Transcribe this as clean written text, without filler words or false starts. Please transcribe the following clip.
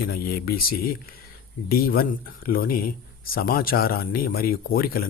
ABC D1లోని సమాచారాన్ని మరియు కోరికలను.